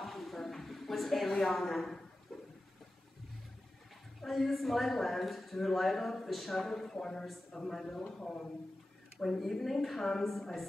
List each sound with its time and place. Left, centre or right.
0.0 s a sound: centre
4.2 s a woman's voice: centre
9.2 s a woman's voice: centre